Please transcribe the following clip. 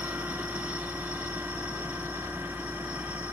(no speech)